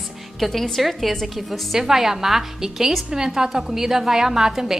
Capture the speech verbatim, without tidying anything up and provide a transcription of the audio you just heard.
Que eu tenho certeza que você vai amar e quem experimentar a tua comida vai amar também.